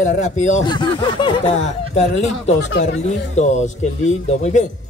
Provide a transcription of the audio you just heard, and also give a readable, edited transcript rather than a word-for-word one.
Rápido. Acá, Carlitos, Carlitos, qué lindo, muy bien.